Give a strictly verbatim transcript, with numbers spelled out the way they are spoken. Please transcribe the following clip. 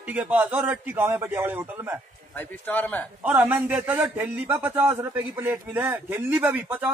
के पास और रट्टी गाँव में बढ़िया वाले होटल में, फाइव स्टार में। और हमें देता जो ठेली पे पचास रुपए की प्लेट मिले, ठेली पे भी पचास।